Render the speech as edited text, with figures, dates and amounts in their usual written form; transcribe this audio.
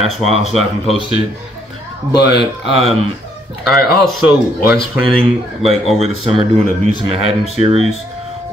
That's why I also haven't posted. But I also was planning, like, over the summer doing a Music Manhattan series.